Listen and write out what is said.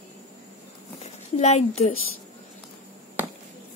Like this.